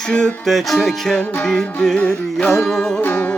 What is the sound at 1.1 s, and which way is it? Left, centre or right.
Music, left.